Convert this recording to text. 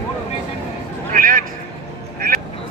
Relax.